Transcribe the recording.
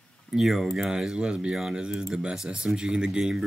Yo, guys, let's be honest, this is the best SMG in the game, bro.